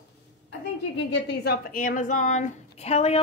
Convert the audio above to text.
I think you can get these off Amazon. Kelly.